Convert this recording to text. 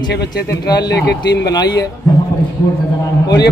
6 बच्चे थे, ट्रायल लेके टीम बनाई है और ये।